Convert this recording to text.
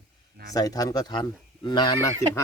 ใส่ทันก็ทัน นานนะ15